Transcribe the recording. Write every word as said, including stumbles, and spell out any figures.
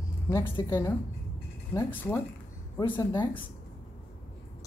Next T ꯀꯩꯅꯣ? Next what? Where's the next?